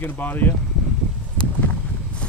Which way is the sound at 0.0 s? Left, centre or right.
Left.